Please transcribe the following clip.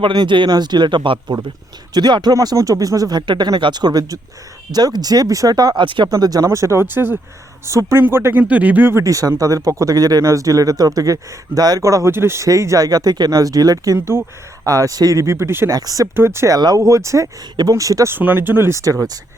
পারেনি যে এনআইওএস ডিএলএডটা বাদ পড়বে। যদিও 18 মাস এবং 24 মাসের ফ্যাক্টরটা এখানে কাজ করবে। যাই হোক, যে বিষয়টা আজকে আপনাদের জানাবো সেটা হচ্ছে সুপ্রিম কোর্টে কিন্তু রিভিউ পিটিশন তাদের পক্ষ থেকে যেটা এনআইওএস ডিএলএডের তরফ থেকে দায়ের করা হয়েছিল, সেই জায়গা থেকে এনআইওএস ডিএলএড কিন্তু সেই review petition accept হয়েছে, অ্যালাউ হয়েছে এবং সেটা শুনানির জন্য লিস্টেড হয়েছে।